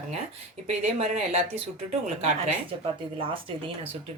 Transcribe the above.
இப்போ இதே மாதிரி நான் எல்லாத்தையும் சுட்டுட்டு உங்களுக்கு காட்டுறேன். சப்பாத்தி இது லாஸ்ட் இதையும் நான் சுட்டு.